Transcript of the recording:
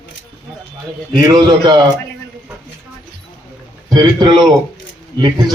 ఈరోజు ఒక చరిత్రలో లిఖించ.